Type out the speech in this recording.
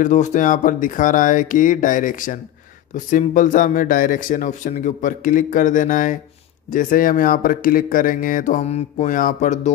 फिर दोस्तों यहाँ पर दिखा रहा है कि डायरेक्शन, तो सिंपल सा हमें डायरेक्शन ऑप्शन के ऊपर क्लिक कर देना है। जैसे ही हम यहाँ पर क्लिक करेंगे तो हमको यहाँ पर दो